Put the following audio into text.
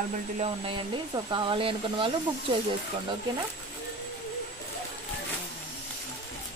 అవైలబిలిటీలో ఉన్నాయండి. సో కావాలి అనుకున్న వాళ్ళు బుక్ చేసేసుకోండి, ఓకేనా.